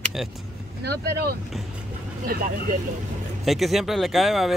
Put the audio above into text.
No, pero... Es que siempre le cae, va a ver.